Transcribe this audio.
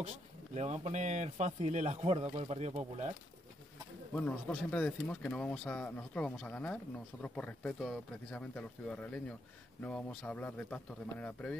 ¿Le van a poner fácil el acuerdo con el Partido Popular? Bueno, nosotros siempre decimos que no vamos a, nosotros vamos a ganar, nosotros por respeto precisamente a los ciudadrealeños no vamos a hablar de pactos de manera previa.